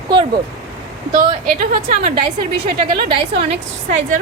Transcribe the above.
করব। তো এটা হচ্ছে আমার ডাইসের বিষয়টা গেল। ডাইসও অনেক সাইজের।